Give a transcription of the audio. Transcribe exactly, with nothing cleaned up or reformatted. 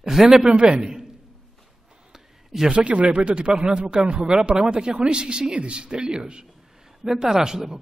Δεν επεμβαίνει. Γι' αυτό και βλέπετε ότι υπάρχουν άνθρωποι που κάνουν φοβερά πράγματα και έχουν ήσυχη συνείδηση. Τελείως. Δεν ταράσσονται από